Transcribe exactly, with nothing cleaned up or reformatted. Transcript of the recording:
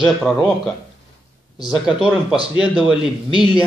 Лжепророка, за которым последовали миллионы.